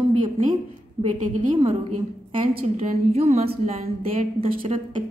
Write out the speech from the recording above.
तुम भी अपने बेटे के लिए मरोगे। And children, you must learn that Dasharath.